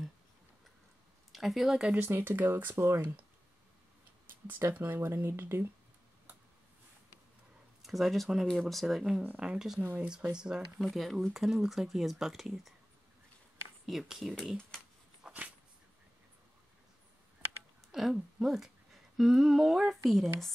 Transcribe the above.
I feel like I just need to go exploring. It's definitely what I need to do. Because I just want to be able to say, like, I just know where these places are. Look at it. Kind of looks like he has buck teeth. You cutie. Oh, look. More fetus.